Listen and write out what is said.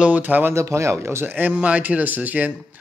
Hello，台湾的朋友，又是 MIT 的时间。